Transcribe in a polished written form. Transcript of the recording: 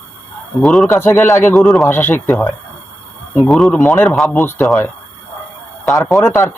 গুরুর কাছে গেলে আগে গুরুর ভাষা শিখতে হয়, গুরুর মনের ভাব বুঝতে হয়, তারপরে তার।